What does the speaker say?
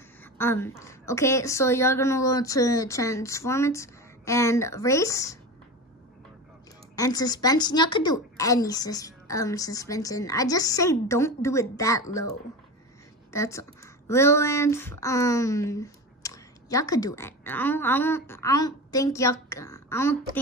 Okay, so y'all gonna go to Transformance and race and suspension. Y'all could do any suspension. I just say don't do it that low. That's real and y'all could do it. I don't think.